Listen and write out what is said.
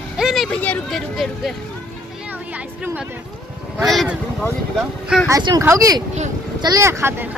अरे नहीं भैया, रुक गए रुक गए रुक गए। चलिए ना भैया, आइसक्रीम खाते हैं। चलिए, आइसक्रीम खाओगी? चलिए खाते हैं।